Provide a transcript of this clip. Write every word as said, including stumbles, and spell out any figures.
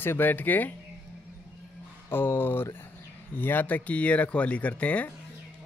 से बैठ के और यहाँ तक कि ये रखवाली करते हैं।